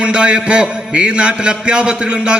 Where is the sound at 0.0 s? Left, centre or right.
Right.